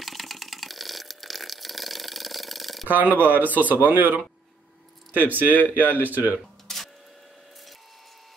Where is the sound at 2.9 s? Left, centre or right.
Right.